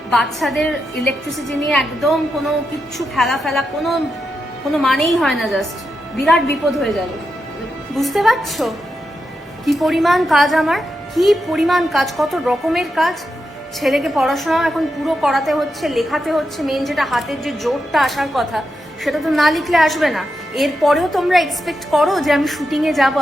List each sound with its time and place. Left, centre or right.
0.1 s a woman's voice: centre
6.7 s a woman's voice: centre